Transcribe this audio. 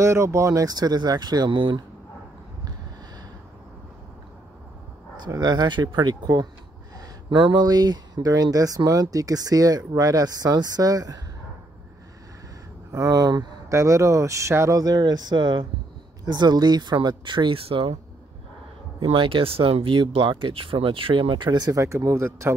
Little ball next to it is actually a moon. So that's actually pretty cool. Normally during this month you can see it right at sunset. That little shadow there is a leaf from a tree, so we might get some view blockage from a tree. I'm gonna try to see if I can move the